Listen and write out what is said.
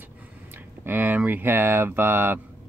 And we have